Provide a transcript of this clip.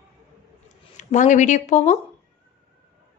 வாங்க வீடியோக்கு போவோம்.